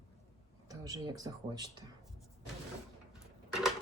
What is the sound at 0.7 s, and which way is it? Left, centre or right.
Speech, centre.